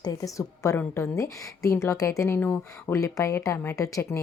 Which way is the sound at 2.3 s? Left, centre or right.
Left.